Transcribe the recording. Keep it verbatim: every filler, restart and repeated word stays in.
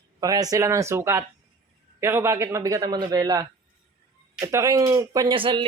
Parehas sila ng sukat. Pero bakit mabigat ang manubela? Ito rin kanya sa.